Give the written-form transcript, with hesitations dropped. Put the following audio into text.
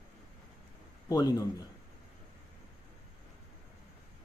polynomial.